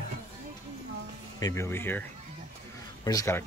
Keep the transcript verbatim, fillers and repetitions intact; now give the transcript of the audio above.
Maybe over here. We just gotta.